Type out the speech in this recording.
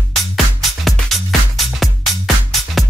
(no speech)